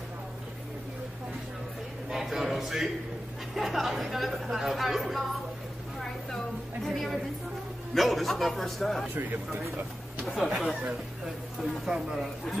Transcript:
Long time no see. Absolutely. All right, so have you ever been to one? No, this is my first time. Sure you get my good stuff. What's up, sir? So you're talking about.